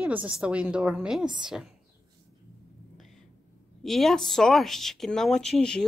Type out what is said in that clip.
Elas estão em dormência. E a sorte que não atingiu.